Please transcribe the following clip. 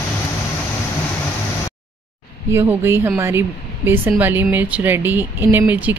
ये हो गई हमारी बेसन वाली मिर्च रेडी। इन्हें मिर्ची।